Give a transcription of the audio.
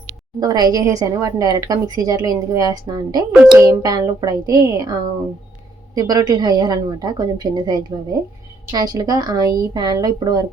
ఇంకా ఫ్రై చేసేసాను. వాటిని డైరెక్ట్గా మిక్సీ జార్లో ఎందుకు వేస్తున్నా అంటే సేమ్ ప్యాన్లో ఇప్పుడైతే దిబ్బ రొట్టెలు వేయాలన్నమాట, కొంచెం చిన్న సైజులో అవే. యాక్చువల్గా ఈ ప్యాన్లో ఇప్పుడు వరకు.